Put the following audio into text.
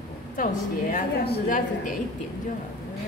造血啊，这样子，这样子点一点就好了。